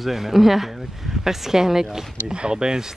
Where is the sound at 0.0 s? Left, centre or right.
Centre.